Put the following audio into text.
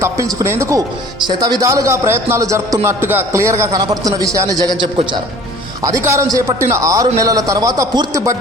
తప్పించుకునేందుకు శతవిధాలుగా ప్రయత్నాలు జరుపుతున్నట్టుగా క్లియర్గా కనపడుతున్న విషయాన్ని జగన్ చెప్పుకొచ్చారు. అధికారం చేపట్టిన 6 నెలల తర్వాత పూర్తి.